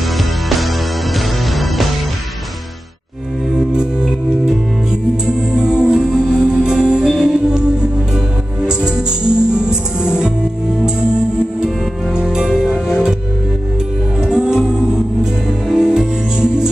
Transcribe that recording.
You don't know how long I want to touch your lips.